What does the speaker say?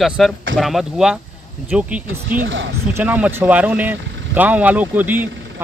का सर बरामद हुआ, जो कि इसकी सूचना मछुआरों ने गांव वालों को दी।